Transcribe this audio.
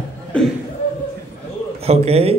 Ok.